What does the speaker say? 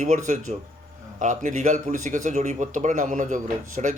ডিভোর্সের যোগ, আর আপনি লিগাল পুলিশি কেসে জড়িয়ে পড়তে পারেন এমনও যোগ রয়েছে, সেটাই।